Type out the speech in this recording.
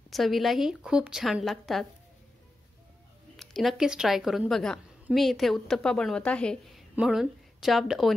चवीलाही खूप छान लागतात. नक्कीच ट्राय करून बघा. मी इथे उत्तप्पा बनवत आहे म्हणून चॉप्ड.